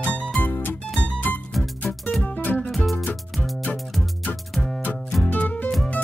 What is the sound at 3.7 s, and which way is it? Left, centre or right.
Music, centre.